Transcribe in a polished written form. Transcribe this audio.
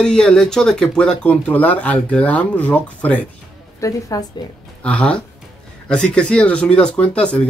El hecho de que pueda controlar al Glam Rock Freddy. Freddy Fazbear. Ajá. Así que sí, en resumidas cuentas, el